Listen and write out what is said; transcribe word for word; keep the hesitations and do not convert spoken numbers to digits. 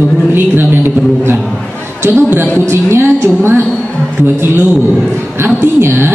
puluh miligram yang diperlukan. Contoh berat kucingnya cuma dua kilo. Artinya